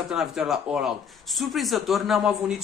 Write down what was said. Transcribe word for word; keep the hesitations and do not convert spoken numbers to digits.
Săptămâna viitoare la All Out. Surprinzător, n-am avut nici.